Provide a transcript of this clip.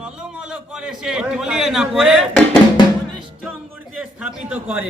টলমল করে সে টলিয়ে না পড়ে, কনিষ্ঠ অঙ্গুর দিয়ে স্থাপিত করে।